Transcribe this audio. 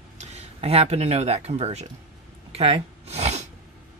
I happen to know that conversion. Okay.